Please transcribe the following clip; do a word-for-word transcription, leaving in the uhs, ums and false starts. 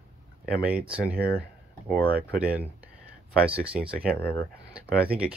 M eights in here, or I put in five sixteenths, I can't remember. But I think it